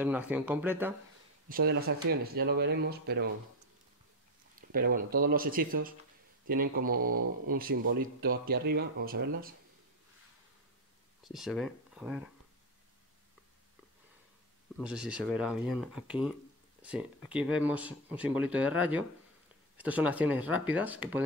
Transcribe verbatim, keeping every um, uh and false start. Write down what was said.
Una acción completa. Eso de las acciones ya lo veremos, pero, pero bueno, todos los hechizos tienen como un simbolito aquí arriba. Vamos a verlas. Si se ve, a ver. No sé si se verá bien aquí. Sí, aquí vemos un simbolito de rayo. Estas son acciones rápidas que pueden